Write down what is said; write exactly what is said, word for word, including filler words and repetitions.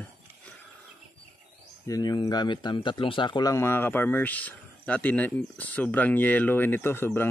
Yun yung gamit namin. Tatlong sako lang mga ka-farmers. Dati na, sobrang yellow nito, sobrang